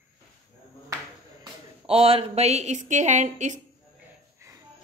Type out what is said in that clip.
और भाई इसके हैंड इस।